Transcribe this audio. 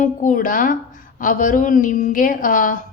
ಕೂಡ ಅವರು ನಿಮಗೆ.